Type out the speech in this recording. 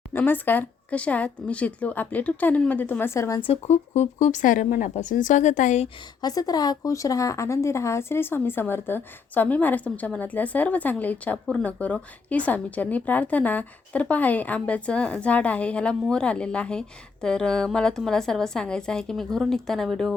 नमस्कार, कशा आहात? मी शीतलू. आपल्या यूट्यूब चॅनलमध्ये तुम्हा सर्वांचं खूप खूप खूप सारं मनापासून स्वागत आहे. हसत राहा, खुश राहा, आनंदी राहा. श्री स्वामी समर्थ. स्वामी महाराज तुमच्या मनातल्या सर्व चांगल्या इच्छा पूर्ण करो ही स्वामीचरणी प्रार्थना. तर पहा, हे आंब्याचं झाड आहे, ह्याला मोहर आलेला आहे. तर मला तुम्हाला सर्व सांगायचं आहे की मी घरून निघताना व्हिडिओ.